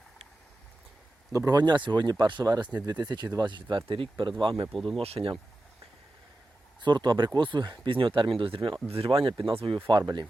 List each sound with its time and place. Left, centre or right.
1.3 s speech: right
1.5 s speech: right
2.4 s speech: right
2.8 s speech: right
3.4 s speech: right
4.7 s speech: centre
6.8 s speech: right
7.3 s speech: right
7.9 s speech: right